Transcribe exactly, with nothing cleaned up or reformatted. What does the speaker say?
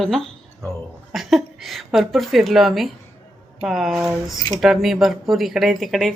ना? हो. भरपूर फिरलो आम्ही स्कूटरनी, भरपूर इकडे तिकडे.